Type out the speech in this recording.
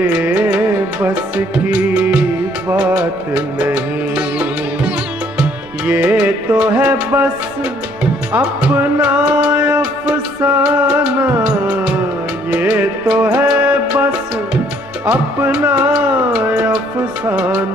बस की बात नहीं, ये तो है बस अपना अफसाना, ये तो है बस अपना अफसाना।